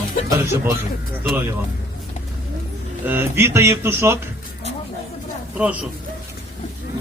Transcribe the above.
Береже Боже, здоров'я вам. Віта Євтушок. Прошу.